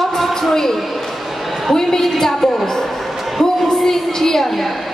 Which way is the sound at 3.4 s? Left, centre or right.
Centre.